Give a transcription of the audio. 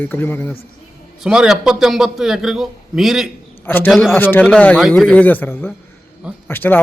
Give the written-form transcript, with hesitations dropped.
ಕಬ್ಜೆ ಮಾಡ್ಕೊಂಡ್ರೆ ಸರ್? ಸುಮಾರು 70-80 ಎಕರೆಗೂ ಮೀರಿ ಅಷ್ಟೆಲ್ಲ ಇದೆ ಸರ್ ಅದು ಅಷ್ಟೆಲ್ಲ.